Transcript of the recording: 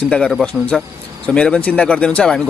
चिन्ता गरेर बस्नुहुन्छ। सो मेरो पनि चिन्ता गरिदिनुहुन्छ। अब हामी।